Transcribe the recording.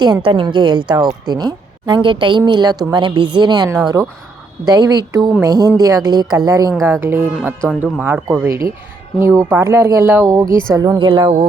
ಅಂತ ನಿಮಗೆ ಹೇಳ್ತಾ ಹೋಗ್ತೀನಿ. ನನಗೆ ಟೈಮ್ ಇಲ್ಲ, ತುಂಬಾ ಬ್ಯುಸಿನೇ ಅನ್ನೋರು ದಯವಿಟ್ಟು ಮೆಹಂದಿ ಆಗಲಿ, ಕಲ್ಲರಿಂಗ್ ಆಗಲಿ ಮತ್ತೊಂದು ಮಾಡ್ಕೋಬೇಡಿ. ನೀವು ಪಾರ್ಲರ್ಗೆಲ್ಲ ಹೋಗಿ, ಸಲೂನ್ಗೆಲ್ಲ ಹೋಗಿ.